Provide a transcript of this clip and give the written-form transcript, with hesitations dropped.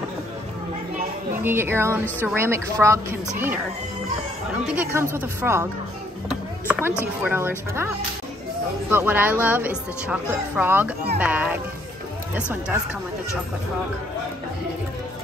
You can get your own ceramic frog container. I don't think it comes with a frog. $24 for that. But what I love is the chocolate frog bag. This one does come with a chocolate frog.